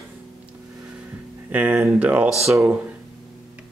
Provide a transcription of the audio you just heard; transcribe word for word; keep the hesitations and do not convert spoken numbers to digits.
And also